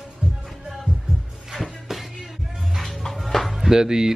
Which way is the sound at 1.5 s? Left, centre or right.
Centre.